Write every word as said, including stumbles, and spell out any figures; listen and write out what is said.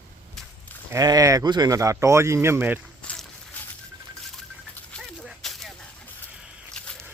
အဲအခုဆိုရင်တော့ဒါတောကြီးမြက်မဲ။